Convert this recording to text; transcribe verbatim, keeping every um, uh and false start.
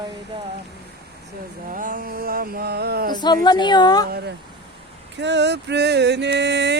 Söz anlamaz. Sallanıyor. Köprünün.